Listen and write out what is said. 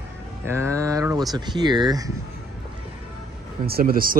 I don't know what's up here. And some of the